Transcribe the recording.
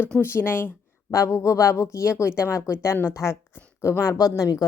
খুশি নাই। বাবু গো বাবু, কিয়ে কইতাম আর কইতাম ন থাক, কইব আর বদনামি।